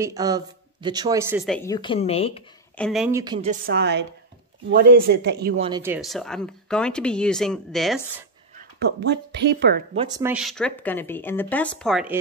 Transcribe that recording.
Of the choices that you can make, and then you can decide what is it that you want to do. So I'm going to be using this, but what paper, what's my strip going to be? And the best part